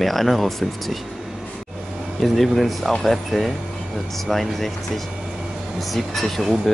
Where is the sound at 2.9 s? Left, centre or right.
Centre.